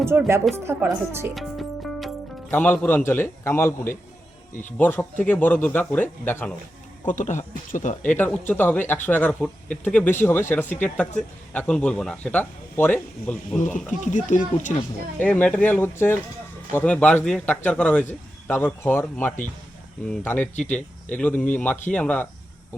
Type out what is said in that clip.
পুজোর ব্যবস্থা করা হচ্ছে। কামালপুর অঞ্চলে কামালপুরে এই বড় সব থেকে বড় দুর্গা করে দেখানো। কতটা উচ্চতা? এটার উচ্চতা হবে 111 ফুট, এর থেকে বেশি হবে, সেটা সিক্রেট থাকছে, এখন বলবো না, সেটা পরে বলবো আমরা। মূলত কি কি দিয়ে তৈরি করছেন আপনারা? এই ম্যাটেরিয়াল হচ্ছে প্রথমে বাঁশ দিয়ে স্ট্রাকচার করা হয়েছে, তারপর খড়, মাটি, ধানের চিটে এগুলো মাখিয়ে আমরা।